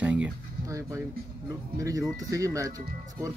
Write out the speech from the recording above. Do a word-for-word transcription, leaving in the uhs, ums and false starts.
चाहेंगे? ہاں جی بھائی، میری ضرورت سیگی میچ سکور۔